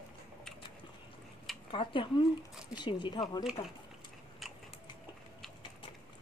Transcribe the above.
Qab tiag, sim ntxiv dhau hauv dej tas.